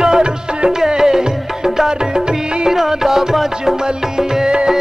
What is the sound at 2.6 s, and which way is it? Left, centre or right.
Music, centre.